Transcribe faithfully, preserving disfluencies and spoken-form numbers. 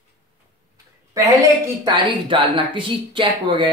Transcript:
पहले की तारीख डालना, किसी चेक वगैरह।